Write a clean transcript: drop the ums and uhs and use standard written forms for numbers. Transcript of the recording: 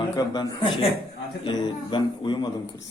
Kanka ben uyumadım.